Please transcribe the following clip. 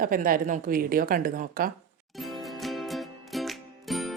അപ്പോൾ എന്തായാലും നമുക്ക് വീഡിയോ കണ്ടു നോക്കാം.